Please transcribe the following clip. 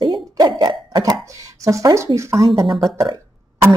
See it? Good, good. Okay, so first we find the number 3.